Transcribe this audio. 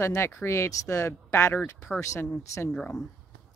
And that creates the battered person syndrome.